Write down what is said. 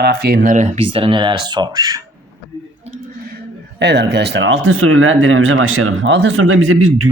Araf Yayınları bizlere neler sormuş. Evet arkadaşlar, altın soruyla denememize başlayalım. Altın soruda bize bir